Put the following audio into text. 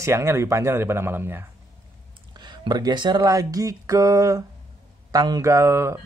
Siangnya lebih panjang daripada malamnya. Bergeser lagi ke tanggal